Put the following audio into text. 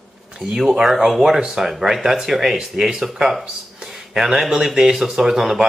You are a water sign, right? That's your ace, the Ace of Cups. And I believe the Ace of Swords on the bottom.